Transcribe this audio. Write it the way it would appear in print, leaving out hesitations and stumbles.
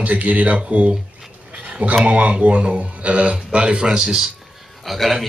Ntegeerera ku mukama wange ono, Bale Francis agalami.